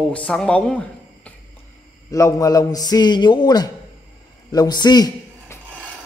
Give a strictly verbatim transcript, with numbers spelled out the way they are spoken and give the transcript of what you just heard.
Sáng bóng, lồng là lồng xi nhũ này, lồng xi.